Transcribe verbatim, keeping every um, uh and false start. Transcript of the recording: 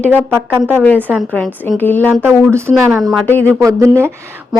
నీట్గా పక్కంతా వేసాను ఫ్రెండ్స్. ఇంక ఇల్లంతా ఊడుస్తున్నాను అనమాట. ఇది పొద్దున్నే.